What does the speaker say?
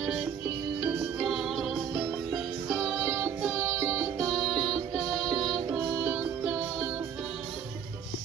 You are up above the world so high.